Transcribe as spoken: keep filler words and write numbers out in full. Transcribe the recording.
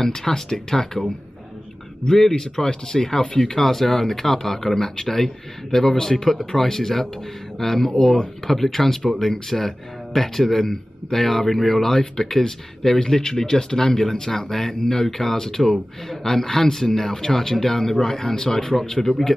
Fantastic tackle. Really surprised to see how few cars there are in the car park on a match day. They've obviously put the prices up, um, or public transport links are better than they are in real life, because there is literally just an ambulance out there, no cars at all. Um, Hansen now charging down the right hand side for Oxford, but we get